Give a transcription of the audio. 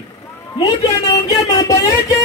Mtu anaongea mambo yake.